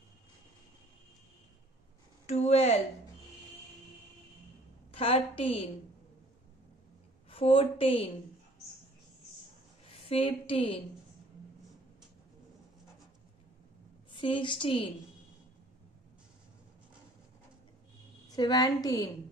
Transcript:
12, 13, 14, 15, 16, 17.